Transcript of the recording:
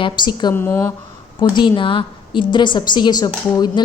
Capsicum, ಪುದೀನ ಇದ್ದರೆ ಸಬ್ಸಿಗೆ ಸೊಪ್ಪು ಇದನ್ನೆಲ್ಲ.